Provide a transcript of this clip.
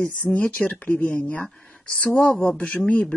Zniecierpliwienia, słowo brzmi.